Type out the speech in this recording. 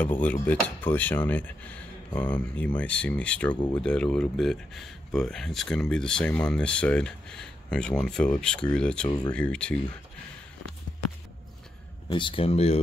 A little bit to push on it. You might see me struggle with that a little bit, but it's going to be the same on this side. There's one Phillips screw that's over here too. This can be a